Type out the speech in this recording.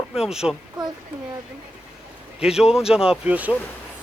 Korkmuyor musun? Korkmuyorum. Gece olunca ne yapıyorsun?